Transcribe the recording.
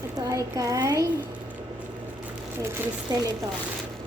Ito ay kay Cristel ito.